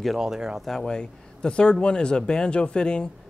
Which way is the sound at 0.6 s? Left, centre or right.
Centre.